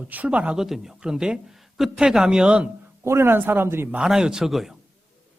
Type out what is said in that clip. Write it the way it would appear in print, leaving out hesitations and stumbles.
출발하거든요. 그런데 끝에 가면 꼴이 난 사람들이 많아요, 적어요?